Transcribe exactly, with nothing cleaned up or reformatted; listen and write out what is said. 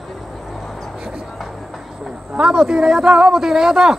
Vamos, Tigre, allá atrás, vamos, Tigre, allá atrás.